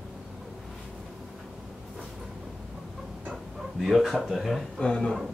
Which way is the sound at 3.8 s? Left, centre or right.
Centre.